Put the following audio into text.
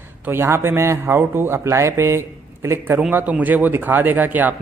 तो यहाँ पे मैं how to apply पे क्लिक करूँगा तो मुझे वो दिखा देगा कि आप।